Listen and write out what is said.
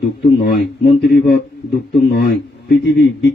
duk tuk noi, montri pod duk tuk noi, prithibi.